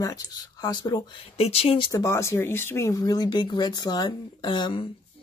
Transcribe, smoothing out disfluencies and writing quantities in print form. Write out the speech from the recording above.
Matches Hospital. They changed the boss here. It used to be a really big red slime.